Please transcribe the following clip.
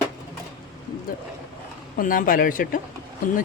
ഇത് ഒന്നാം പാലൊഴിച്ചിട്ട് ഒന്ന്.